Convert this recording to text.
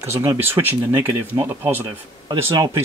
Because I'm going to be switching the negative, not the positive. This is an old piece.